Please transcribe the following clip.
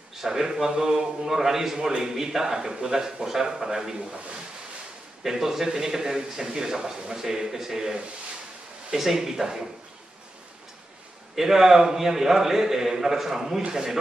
Saber cuándo un organismo le invita a que pueda posar para él dibujando, ¿no? Entonces él tenía que sentir esa pasión, esa invitación. Era muy amigable, una persona muy generosa.